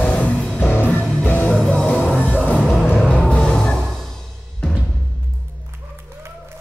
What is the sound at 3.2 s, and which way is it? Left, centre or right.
Music, centre.